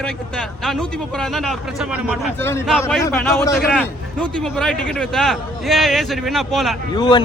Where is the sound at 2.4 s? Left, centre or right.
Centre.